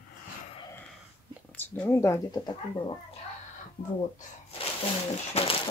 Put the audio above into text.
Ну да, где-то так и было. Вот. Что у меня еще?